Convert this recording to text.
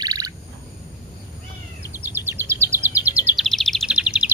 (no speech)